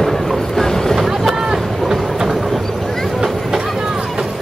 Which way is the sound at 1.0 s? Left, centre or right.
Centre.